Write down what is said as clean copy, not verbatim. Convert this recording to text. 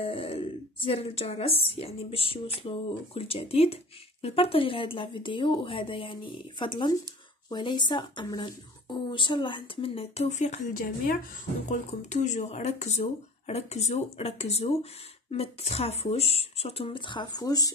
زر الجرس يعني باش يوصلوا كل جديد، وي partager هاد la vidéo، وهذا يعني فضلا وليس امرا. وان شاء الله نتمنى التوفيق للجميع، ونقول لكم toujours ركزوا ركزوا ركزوا، ما تخافوش، surtout ما تخافوش.